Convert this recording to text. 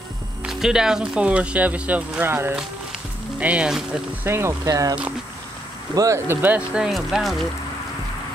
It's 2004 Chevy Silverado, and it's a single cab. But the best thing about it